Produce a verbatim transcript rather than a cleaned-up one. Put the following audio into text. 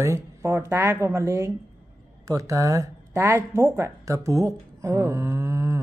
ปอตาก็มาเลง ปอตา ตาปุกอ่ะ ตาปุก เออ อืม